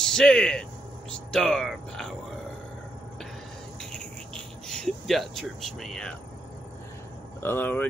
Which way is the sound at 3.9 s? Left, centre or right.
Centre.